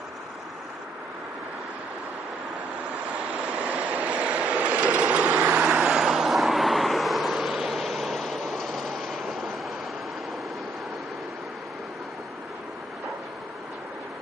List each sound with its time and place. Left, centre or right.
3.4 s vehicle: centre